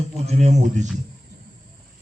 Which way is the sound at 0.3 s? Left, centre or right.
Right.